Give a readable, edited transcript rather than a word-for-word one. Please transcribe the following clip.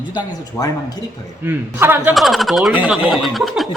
민주당에서 좋아할 만한 캐릭터예요. 파란 잠바가 좀 더 어울린다고. 예.